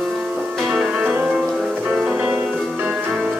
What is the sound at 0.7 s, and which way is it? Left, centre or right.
Music, centre.